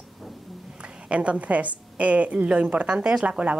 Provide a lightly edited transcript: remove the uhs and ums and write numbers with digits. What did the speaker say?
Entonces, lo importante es la colaboración.